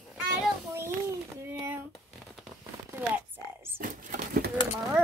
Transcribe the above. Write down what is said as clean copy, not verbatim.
I don't believe you. That's what it says.